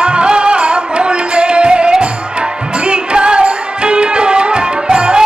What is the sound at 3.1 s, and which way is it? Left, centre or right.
Music, right.